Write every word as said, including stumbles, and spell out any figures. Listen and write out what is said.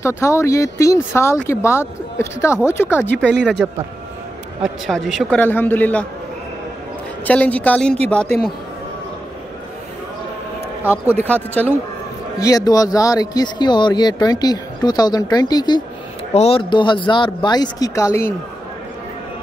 तो था और ये तीन साल के बाद इफ्तिताह हो चुका जी पहली रजब पर। अच्छा जी, शुक्र अल्हम्दुलिल्लाह। चलें जी, कालीन की बातें आपको दिखाते चलूँ। ये दो हज़ार इक्कीस की और ये twenty two thousand twenty की और दो हज़ार बाईस की कालीन।